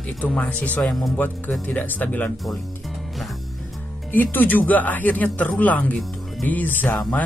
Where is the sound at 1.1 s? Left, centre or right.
Left.